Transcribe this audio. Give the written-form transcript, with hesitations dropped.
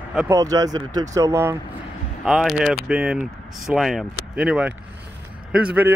I apologize that it took so long. I have been slammed. Anyway, here's a video.